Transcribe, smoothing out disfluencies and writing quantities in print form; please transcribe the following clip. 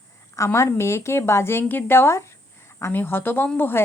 আমার মেয়েকে বাজে ইঙ্গিত দেওয়ার? আমি হতভম্ব হয়ে।